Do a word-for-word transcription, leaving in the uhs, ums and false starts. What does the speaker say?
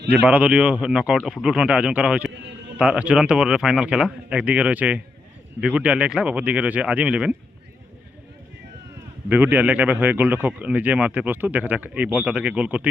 যে বারো দলীয় নকআউট ফুটবল টুর্নামেন্টের আয়োজন করা হয়েছে, তার চূড়ান্ত পর্বের ফাইনাল খেলা। একদিকে রয়েছে বিগুড্ডি আলিয়া ক্লাব, অপরদিকে রয়েছে আজিম ইলেভেন। বিগুড্ডি আলিয়া ক্লাবের হয়ে গোলরক্ষক নিজে মারতে প্রস্তুত। দেখা যাক এই বল তাদেরকে গোল করতে।